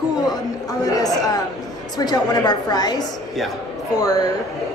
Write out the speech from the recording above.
Cool. And let us switch out one of our fries. Yeah. For.